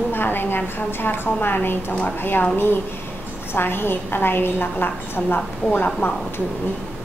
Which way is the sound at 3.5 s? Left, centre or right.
Left.